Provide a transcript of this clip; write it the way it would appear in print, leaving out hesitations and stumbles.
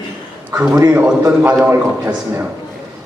그분이 어떤 과정을 거쳤으며.